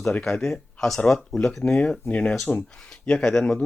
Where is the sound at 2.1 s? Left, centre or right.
Centre.